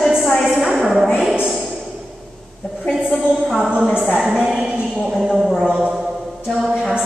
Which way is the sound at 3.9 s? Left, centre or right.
Right.